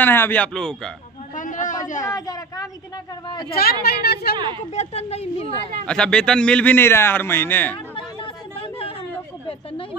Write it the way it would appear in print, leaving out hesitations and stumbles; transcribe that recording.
है अभी आप लोगों का? 15,000 काम इतना करवाया। 4 महीना से हम लोग को वेतन नहीं मिल रहा है। अच्छा, वेतन मिल भी नहीं रहा है हर महीने? 4 महीना से बंद है, हम लोग को वेतन नहीं।